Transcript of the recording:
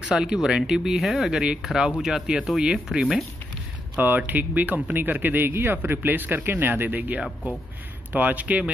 साल की वारंटी भी है, अगर ये ख़राब हो जाती है तो ये फ्री में ठीक भी कंपनी करके देगी या फिर रिप्लेस करके नया दे देगी आपको। तो आज के।